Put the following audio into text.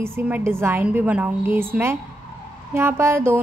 इसी मैं डिज़ाइन भी बनाऊंगी इसमें। यहाँ पर दोनों।